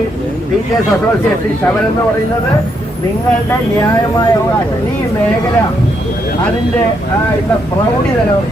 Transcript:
Teachers association സമരം എന്ന് പറയുന്നത് നിങ്ങളുടെ ന്യായമായ അവകാശം. ഈ മേഖല അതിന്റെ പ്രൗഢി.